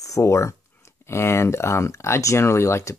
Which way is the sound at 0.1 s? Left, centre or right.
Left.